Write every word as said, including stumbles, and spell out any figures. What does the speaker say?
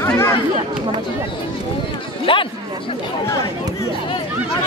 Dan.